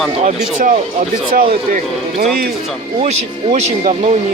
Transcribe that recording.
Обіцяли техніку. Ну і очень, очень давно.